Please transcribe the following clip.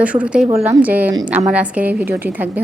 তো শুরুতেই বললাম যে আমার আজকের এই ভিডিওটি থাকবে।